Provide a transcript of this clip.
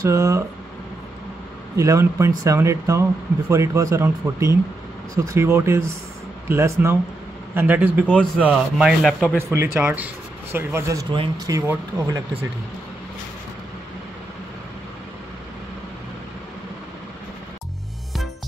11.78 now. Before it was around 14, so 3 watt is less now, and that is because my laptop is fully charged, so it was just drawing 3 watt of electricity.